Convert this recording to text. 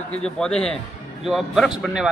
के जो पौधे हैं जो अब वृक्ष बनने वाले।